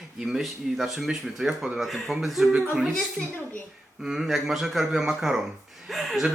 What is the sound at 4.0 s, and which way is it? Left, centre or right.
A man's voice, centre.